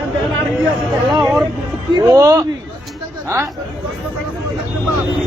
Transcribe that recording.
ও হ্যাঁ।